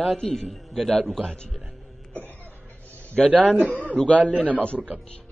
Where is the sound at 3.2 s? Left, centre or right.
Centre.